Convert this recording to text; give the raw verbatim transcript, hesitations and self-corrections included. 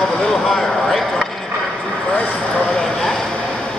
A little higher, all right? Don't lean it down too far, so you cover that neck.